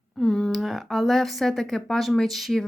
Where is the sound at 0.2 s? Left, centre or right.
Centre.